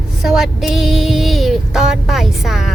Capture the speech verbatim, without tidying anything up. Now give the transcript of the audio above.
สวัสดี ตอนบ่ายสา